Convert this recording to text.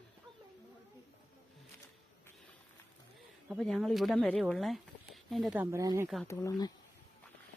അപ്പം ഞങ്ങൾ ഇവിടം വരെ ഉള്ളേ. എന്റെ തമ്പുരാനെ കാത്തോളണേ.